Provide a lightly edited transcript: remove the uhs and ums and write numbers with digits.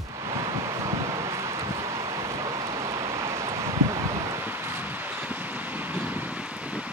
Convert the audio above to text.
(no speech)